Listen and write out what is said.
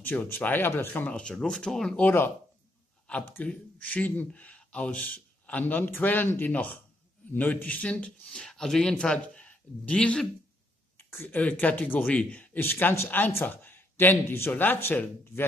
CO2, aber das kann man aus der Luft holen oder abgeschieden aus anderen Quellen, die noch nötig sind. Also jedenfalls, diese Kategorie ist ganz einfach, denn die Solarzellen